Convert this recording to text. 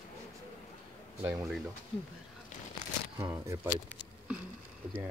લાઈ, હું લઈ લઉં. હા, એ પાઇપ પછી.